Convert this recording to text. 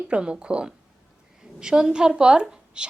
প্রমুখ। সন্ধ্যার পর।